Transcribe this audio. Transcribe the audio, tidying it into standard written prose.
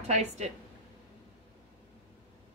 Taste it.